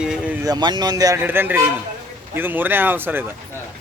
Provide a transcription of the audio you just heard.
ಈಗ ಮೊನ್ನೆ ಒಂದು ಎರಡು ಹಿಡ್ದೇನ್ರಿ. ಇದು ಮೂರನೇ ಹಾವು ಸರ್ ಇದು.